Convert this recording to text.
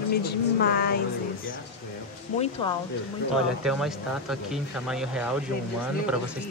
Demais isso. Muito alto, muito alto. Olha, tem uma estátua aqui em tamanho real de um humano, para vocês.